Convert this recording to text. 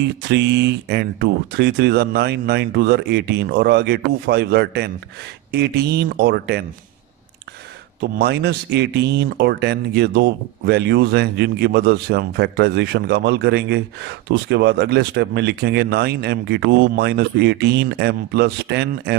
3 and 2, 3 3 ज़ार 9, 9 2 ज़ार 18 और आगे 2 5 ज़ार 10, 18 और 10। तो -18 और 10 ये दो वैल्यूज़ हैं जिनकी मदद से हम फैक्टराइजेशन का अमल करेंगे। तो उसके बाद अगले स्टेप में लिखेंगे 9m की 2 minus 18m plus 10m।